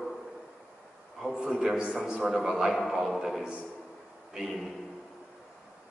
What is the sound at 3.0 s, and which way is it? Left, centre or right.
Music, centre.